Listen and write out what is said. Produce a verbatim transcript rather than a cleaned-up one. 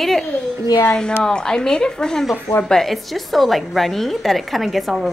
It, yeah, I know. I made it for him before, but it's just so like runny that it kind of gets all over.